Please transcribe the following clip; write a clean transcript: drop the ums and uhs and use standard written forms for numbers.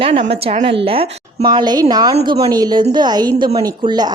நம்ம சேனலில் மாலை 4 மணியிலிருந்து 5 மணிக்குள்ள,